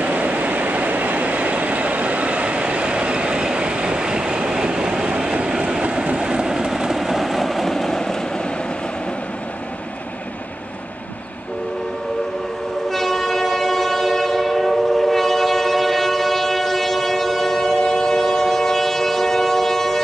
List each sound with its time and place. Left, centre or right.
0.0 s train: right; by 8.2 s centre
12.9 s train: centre